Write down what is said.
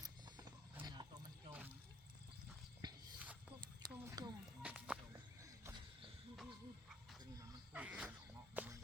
อันนี้นะตัวมันจม ตัวมันจม ตัวนี้นะมันพูดมันออกงอกมัน